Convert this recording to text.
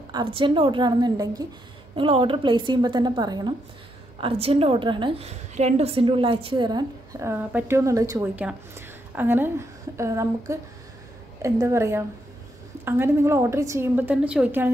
Urgent order ആണെന്നുണ്ടെങ്കിൽ നിങ്ങൾ order place ചെയ്യുമ്പോൾ തന്നെ പറയണം, അർജൻറ്റ് ഓർഡറാണ്, 2 ദിവസത്തിന്റെ ഉള്ളിൽ അയച്ചു തരാൻ പറ്റുമോ എന്നുള്ളത് ചോദിക്കണം. അങ്ങനെ നമുക്ക് എന്താ പറയുക, അങ്ങനെ നിങ്ങൾ ഓർഡർ ചെയ്യുമ്പോൾ തന്നെ ചോദിക്കുകയാണെങ്കിൽ.